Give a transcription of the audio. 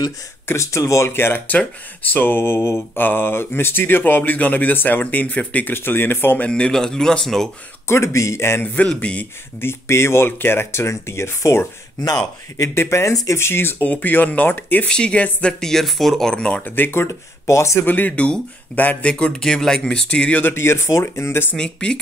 Crystal Wall character. So Mysterio probably is gonna be the 1750 crystal uniform, and Luna Snow could be and will be the paywall character in tier 4. Now, it depends if she's OP or not, if she gets the tier 4 or not. They could possibly do that. They could give like Mysterio the tier 4 in the sneak peek.